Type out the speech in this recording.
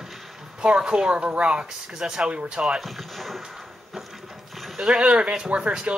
Parkour over rocks, because that's how we were taught. Is there any other advanced warfare skill?